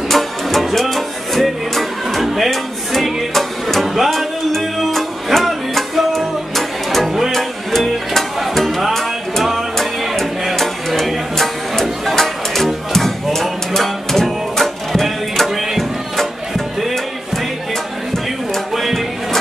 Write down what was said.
Just sitting and singing by the little cottage door, where lives my darling Nellie Gray. Oh, my poor Nellie Gray, they've taken you away.